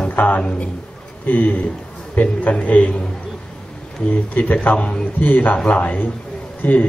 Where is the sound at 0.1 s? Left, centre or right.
Left.